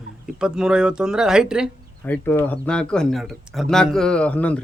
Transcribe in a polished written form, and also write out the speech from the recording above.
23.50 ಅಂದ್ರೆ ಹೈಟ್ ರೀ? ಹೈಟ್ 14 12 ರೀ, 14 11.